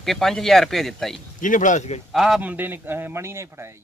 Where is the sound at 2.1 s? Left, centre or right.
Centre.